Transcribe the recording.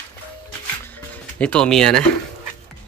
นี่ตัวเมียนะ